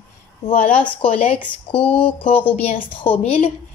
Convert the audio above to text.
Voilà, scolex, cou, corps ou bien strobile.